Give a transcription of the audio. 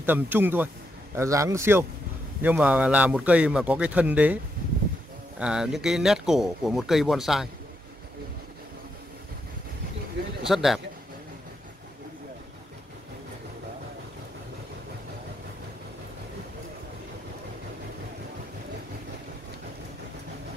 Tầm trung thôi, dáng siêu, nhưng mà là một cây mà có cái thân đế, những cái nét cổ của một cây bonsai rất đẹp.